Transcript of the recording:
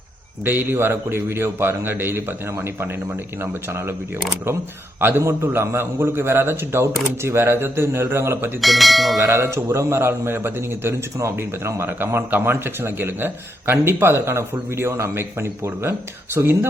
Daily வரக்கூடிய video பாருங்கள். Daily பார்த்தீங்கன்னா மணி 12 மணிக்கு நம்ம சேனலில் வீடியோ வந்துடும். அது மட்டும் இல்லாமல் உங்களுக்கு வேறு ஏதாச்சும் டவுட் இருந்துச்சு, வேறு ஏதாச்சும் நெல் ரகங்களை பற்றி தெரிஞ்சுக்கணும், வேறு ஏதாச்சும் உரம் மேலாண்மையை பற்றி நீங்கள் தெரிஞ்சுக்கணும் அப்படின்னு பார்த்தீங்கன்னா மறக்காம கமெண்ட் செக்ஷனில் கேளுங்க. கண்டிப்பாக அதற்கான ஃபுல் வீடியோ நான் மேக் பண்ணி போடுவேன். ஸோ இந்த